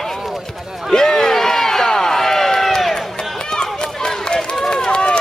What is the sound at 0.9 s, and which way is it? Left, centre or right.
Crowd, left.